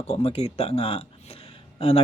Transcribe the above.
Ako makita nga.